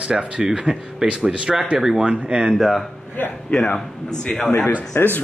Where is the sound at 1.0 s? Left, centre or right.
Right.